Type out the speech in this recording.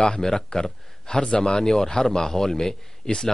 में रखकर हर ज़माने और हर माहौल में इस्लाम।